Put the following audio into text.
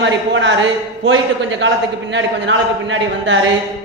மாதிரி போனாரு. போயிட்டு கொஞ்ச காலத்துக்கு பின்னாடி, கொஞ்ச நாளுக்கு பின்னாடி வந்தாரு.